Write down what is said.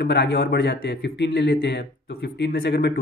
Number आगे और बढ़ जाते हैं, 15 ले लेते हैं। तो 15 में से अगर मैं